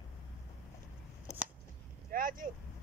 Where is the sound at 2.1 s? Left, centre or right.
Right.